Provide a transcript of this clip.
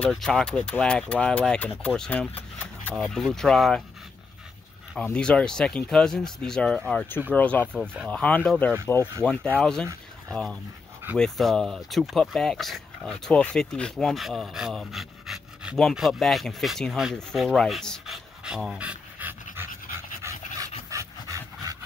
Chocolate, black, lilac, and of course him, Blue Tri. These are his second cousins. These are our two girls off of Hondo. They're both 1,000 with two pup backs, 1,250 with one pup back and 1,500 full rights.